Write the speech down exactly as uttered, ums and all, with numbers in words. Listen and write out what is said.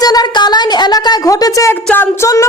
জেলার কালাইন এলাকায় ঘটেছে এক চাঞ্চল্য।